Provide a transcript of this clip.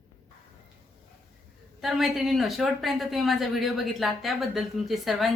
तर मैत्रिणींनो, शेवटपर्यंत तुम्ही माझा व्हिडिओ बघितला त्याबद्दल तुमचे सर्वांचे.